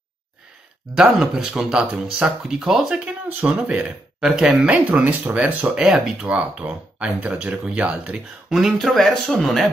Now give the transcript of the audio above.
Danno per scontate un sacco di cose che non sono vere. Perché mentre un estroverso è abituato a interagire con gli altri, un introverso non è.